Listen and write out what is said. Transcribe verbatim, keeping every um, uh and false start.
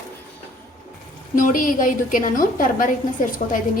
ನೋಡಿ, ಈಗ ಇದಕ್ಕೆ ನಾನು ಟರ್ಮರಿಕ್ನ ಸೇರಿಸ್ಕೊತಾ ಇದ್ದೀನಿ.